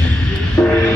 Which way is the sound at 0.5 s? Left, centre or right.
Centre.